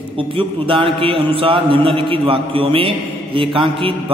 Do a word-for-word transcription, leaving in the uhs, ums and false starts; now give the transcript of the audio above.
उपयुक्त उदाहरण के अनुसार निम्नलिखित वाक्यों में रेखांकित।